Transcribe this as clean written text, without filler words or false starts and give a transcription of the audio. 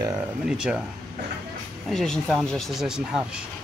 Mani ǧa? Mani ǧa ijjen taɣenjact zzayes nḥarc.